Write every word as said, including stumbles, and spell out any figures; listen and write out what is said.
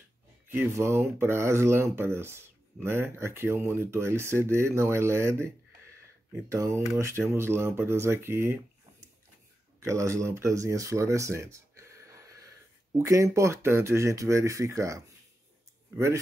que vão para as lâmpadas, né? Aqui é um monitor L C D, não é L E D. Então nós temos lâmpadas aqui, aquelas lâmpadazinhas fluorescentes. O que é importante a gente verificar?